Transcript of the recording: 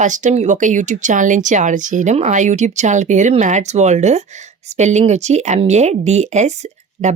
First time ఒక YouTube channel నుంచి order చేయడం. ఆ యూట్యూబ్ ఛానల్ పేరు mats world. Spelling వచ్చి MADSWORLD.